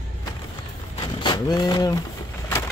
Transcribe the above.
Vamos a ver.